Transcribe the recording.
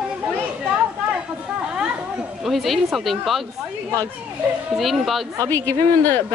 Oh, he's eating something. Bugs. Bugs. He's eating bugs. I'll be giving him the.